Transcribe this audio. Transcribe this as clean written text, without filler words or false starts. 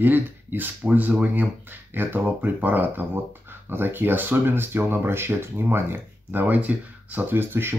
Перед использованием этого препарата. Вот на такие особенности он обращает внимание. Давайте соответствующим.